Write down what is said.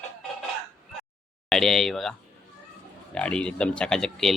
गाडी आहे ही बघा, गाडी एकदम चकाचक केली.